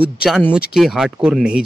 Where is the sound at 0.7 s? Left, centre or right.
Centre.